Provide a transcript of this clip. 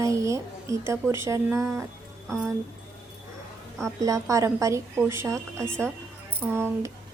नाहीये. इथं पुरुषांना आपला पारंपरिक पोशाख असं.